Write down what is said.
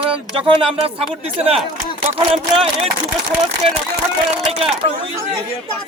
যখন আমরা সাপোর্ট দিছে না, তখন আমরা এই যুব সমাজকে রক্ষা করার লেগা।